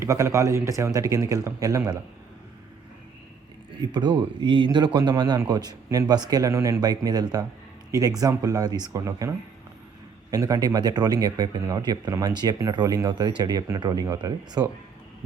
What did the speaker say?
పక్కల కాలేజ్ ఉంటే 7:30కి ఎందుకు వెళ్తాం? వెళ్ళాం కదా. ఇప్పుడు ఇందులో కొంతమంది అనుకోవచ్చు, నేను బస్కి వెళ్ళను, నేను బైక్ మీద వెళ్తా. ఇది ఎగ్జాంపుల్ లాగా తీసుకోండి, ఓకేనా? ఎందుకంటే ఈ మధ్య ట్రోలింగ్ ఎక్కువైపోయింది కాబట్టి చెప్తున్నా. మంచి చెప్పిన ట్రోలింగ్ అవుతుంది, చెడు చెప్పిన ట్రోలింగ్ అవుతుంది. సో.